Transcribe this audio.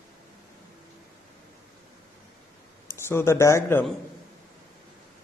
So the diagram.